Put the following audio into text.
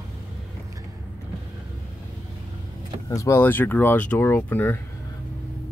As well as your garage door opener.